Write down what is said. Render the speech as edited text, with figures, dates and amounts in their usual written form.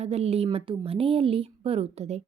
ಮತ್ತು ಮನೆಯಲ್ಲಿ ಬರುತ್ತದೆ.